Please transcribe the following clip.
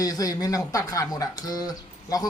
4 มิลนะผมตัดขาดหมดอะคือเรา